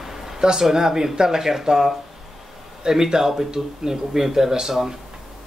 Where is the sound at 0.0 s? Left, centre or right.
Centre.